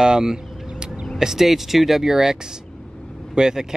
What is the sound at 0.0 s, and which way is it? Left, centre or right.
Speech, centre.